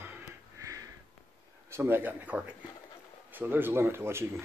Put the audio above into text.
Some of that got in the carpet. So there's a limit to what you can